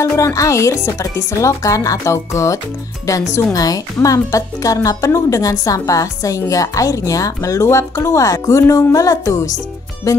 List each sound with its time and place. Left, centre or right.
0.0 s speech: left